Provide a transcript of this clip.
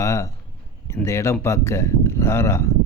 இந்த இடம் பார்க்க ராரா.